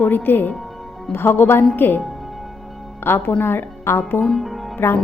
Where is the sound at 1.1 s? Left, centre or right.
Left.